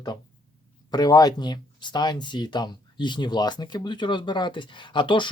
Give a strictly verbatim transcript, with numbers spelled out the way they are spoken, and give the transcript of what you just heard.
Там приватні станції, там їхні власники будуть розбиратись. А то, що